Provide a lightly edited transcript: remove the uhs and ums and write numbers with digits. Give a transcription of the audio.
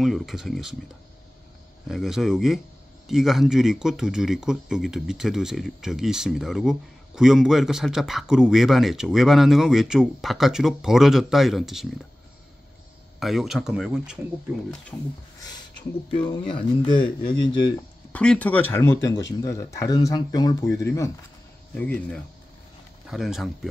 이렇게 생겼습니다. 그래서 여기 띠가 한 줄 있고 두 줄 있고 여기도 밑에도 세 줄 저기 있습니다. 그리고 구연부가 이렇게 살짝 밖으로 외반했죠. 외반하는 건 외쪽 바깥으로 벌어졌다 이런 뜻입니다. 아, 요 잠깐만, 이건 청구병으로 청구병이 아닌데 여기 이제 프린터가 잘못된 것입니다. 자, 다른 상병을 보여드리면 여기 있네요. 다른 상병.